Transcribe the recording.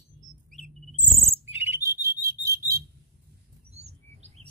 (no speech)